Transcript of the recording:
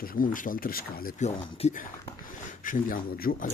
Come ho visto altre scale più avanti, scendiamo giù.